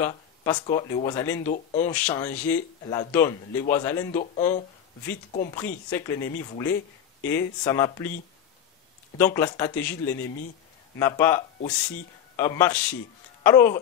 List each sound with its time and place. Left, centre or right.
0.0 s a man's voice: centre
1.5 s speech: centre
2.0 s a man's voice: centre
4.1 s speech: centre
5.9 s a man's voice: centre
9.2 s a man's voice: centre